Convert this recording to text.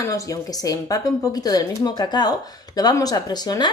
Y aunque se empape un poquito del mismo cacao, lo vamos a presionar.